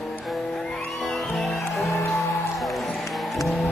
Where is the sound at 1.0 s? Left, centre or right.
Centre.